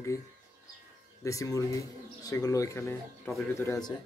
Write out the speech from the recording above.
দেশি মুরগি, সেগুলো এখানে টবের ভিতরে আছে।